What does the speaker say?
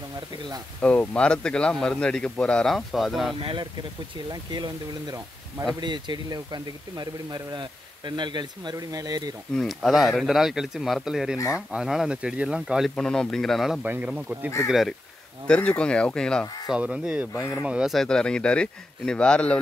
மரத்துக்கெல்லாம். ஓ, மரத்துக்கெல்லாம் மருந்து அடிக்க போகிறாராம். ஸோ அதனால் மேலே இருக்கிற பூச்சியெல்லாம் கீழே வந்து விழுந்துரும். மறுபடியும் செடியில் உட்காந்துக்கிட்டு மறுபடியும் 2 நாள் கழிச்சு மறுபடியும் மேலே ஏறிடும். அதான் 2 நாள் கழிச்சு மரத்தில் ஏறிடுமா. அதனால் அந்த செடியெல்லாம் காலி பண்ணணும் அப்படிங்கிறனால பயங்கரமாக கொத்திட்டு இருக்கிறாரு. தெரிஞ்சுக்கோங்க, ஓகேங்களா? ஸோ அவர் வந்து பயங்கரமாக விவசாயத்தில் இறங்கிட்டாரு. இனி வேறு லெவலில்.